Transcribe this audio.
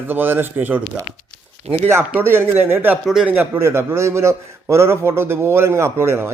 പോലെ തന്നെ സ്ക്രീൻഷോട്ട് എടുക്കുക. നിങ്ങൾക്ക് അപ്ലോഡ് ചെയ്യണമെങ്കിൽ നേരിട്ട് അപ്ലോഡ് ചെയ്യണമെങ്കിൽ അപ്ലോഡ് ചെയ്യട്ടോ. അപ്ലോഡ് ചെയ്യുമ്പോൾ ഓരോരോ ഫോട്ടോ ഇതുപോലെ നിങ്ങൾ അപ്ലോഡ് ചെയ്യണം.